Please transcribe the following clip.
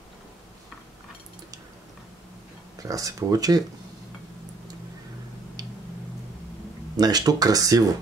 Трябва да се получи нещо красиво.